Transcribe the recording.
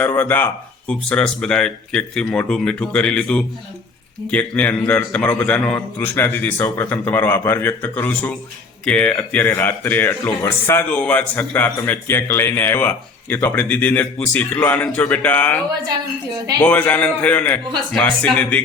સર્વદા ખૂબ સરસ બધાએ કેકથી મોઢું મીઠું કરી લીધું. કેકની અંદર તમારો બધાનો, તૃષ્ણા દીદી, સૌપ્રથમ તમારો આભાર વ્યક્ત કરું છું કે અત્યારે રાત્રે આટલો વરસાદ હોવા છતાં તમે કેક લઈને આવ્યા. એ તો આપણે દીદીને જ પૂછી, કેટલો આનંદ થયો બેટા? બહુ જ આનંદ થયો. બહુ જ આનંદ થયો ને માસીની.